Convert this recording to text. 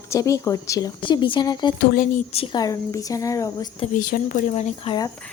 চাপিয়ে করছিল। সে বিছানাটা তুলে নিচ্ছি, কারণ বিছানার অবস্থা ভীষণ পরিমাণে খারাপ।